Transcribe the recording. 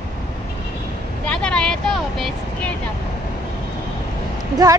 ज्यादा रहे तो बेच के जाता। घर।